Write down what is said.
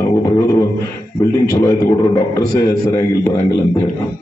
ಒಬ್ರು ಹೇಳಿದ್ರು, ಬಿಲ್ಡಿಂಗ್ ಚಲೋ ಆಯ್ತು ಕೊಟ್ರು, ಡಾಕ್ಟರ್ಸೇ ಸರಿಯಾಗಿ ಇಲ್ಲಿ ಬರಂಗಿಲ್ಲ ಅಂತ ಹೇಳಿ.